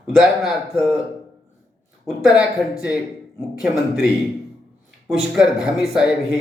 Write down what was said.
उदाहरणार्थ उत्तराखंडचे मुख्यमंत्री पुष्कर धामी साहेब हे.